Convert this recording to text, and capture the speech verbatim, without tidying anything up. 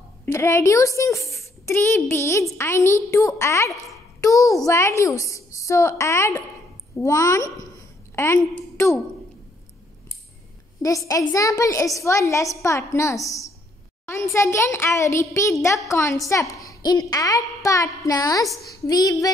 Reducing three beads, I need to add two values. So add one and two. This example is for less partners. Once again, I repeat the concept. In add partners, we will